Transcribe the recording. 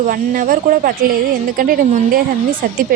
1 hour కూడా పట్టలేదు, ఎందుకంటే నేను ముందే అన్ని సర్ది.